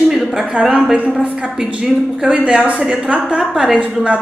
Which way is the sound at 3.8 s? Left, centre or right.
Right.